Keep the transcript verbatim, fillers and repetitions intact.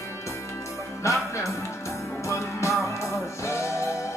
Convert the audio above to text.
Knocking was my heart.